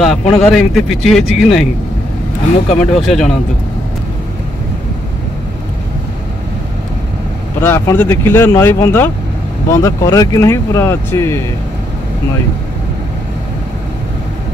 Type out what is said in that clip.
ଆପଣଙ୍କ ଘରେ ଏମିତି ପିଚୁ ହେଇଛି କି ନାହିଁ, ଆମକୁ କମେଣ୍ଟ ବକ୍ସରେ ଜଣାନ୍ତୁ। ପୁରା ଆପଣ ତ ଦେଖିଲେ ନଈ ବନ୍ଧ କରେ କି ନାହିଁ, ପୁରା ଅଛି ନଈ।